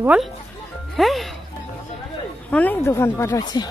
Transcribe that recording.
বল। হ্যাঁ, অনেক দোকানপাট আছে।